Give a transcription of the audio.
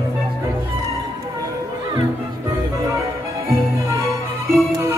(no speech)